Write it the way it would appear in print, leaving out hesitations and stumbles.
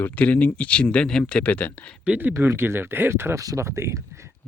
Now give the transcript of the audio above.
Derenin içinden hem tepeden. Belli bölgelerde, her taraf sulak değil.